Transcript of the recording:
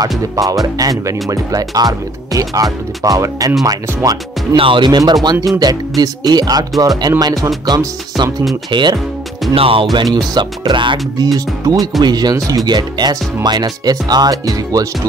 To the power n when you multiply r with ar to the power n minus 1. Now remember one thing, that this ar to the power n minus 1 comes something here. Now when you subtract these two equations, you get s minus sr is equals to